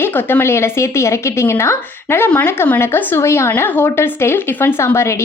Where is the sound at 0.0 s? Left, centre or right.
Left.